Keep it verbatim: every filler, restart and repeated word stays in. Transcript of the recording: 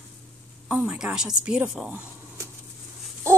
Oh my gosh, that's beautiful.